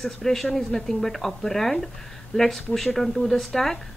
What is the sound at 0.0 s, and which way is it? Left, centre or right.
A woman's voice, centre.